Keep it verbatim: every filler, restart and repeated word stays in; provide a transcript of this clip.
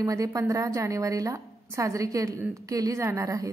मध्ये पंधरा जानेवारीला साजरी केली जाणार आहे.